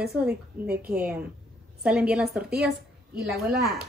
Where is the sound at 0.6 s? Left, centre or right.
Right.